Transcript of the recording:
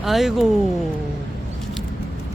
아이고.